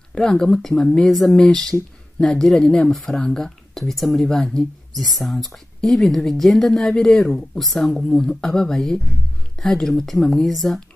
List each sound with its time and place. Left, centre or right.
0.1 s speech: centre
1.3 s speech: centre
2.9 s speech: centre